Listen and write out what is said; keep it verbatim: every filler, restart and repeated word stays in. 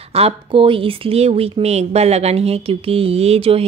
आपको इसलिए वीक में एक बार लगानी है क्योंकि ये जो है।